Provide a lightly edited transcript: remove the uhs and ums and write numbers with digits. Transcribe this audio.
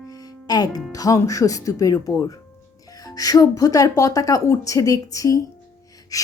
এক ধ্বংসস্তূপের ওপর সভ্যতার পতাকা উঠছে দেখছি।